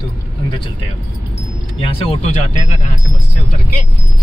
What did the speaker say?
तो अंदर चलते हैं अब। यहाँ से ऑटो जाते हैं, अगर यहाँ से बस से उतर के।